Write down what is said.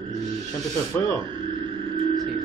¿Y ya empezó el juego? Sí.